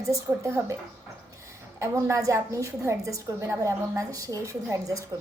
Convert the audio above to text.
Adjust করতে হবে। এমন না যে আপনিই শুধু অ্যাডজাস্ট করবেন, আবার এমন না যে সে শুধু অ্যাডজাস্ট করবে।